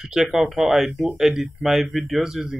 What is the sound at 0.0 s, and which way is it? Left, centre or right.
Speech, centre.